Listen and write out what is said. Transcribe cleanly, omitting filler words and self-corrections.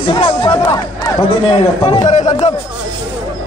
17-16.